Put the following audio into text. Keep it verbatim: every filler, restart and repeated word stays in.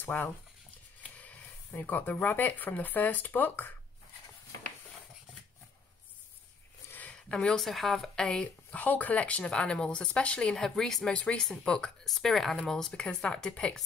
Well. And we've got the rabbit from the first book. And we also have a whole collection of animals, especially in her re- most recent book, Spirit Animals, because that depicts